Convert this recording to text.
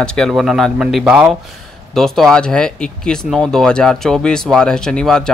आज के अलवर अनाज मंडी भाव। दोस्तों आज है 21/9/2024, वार है शनिवार।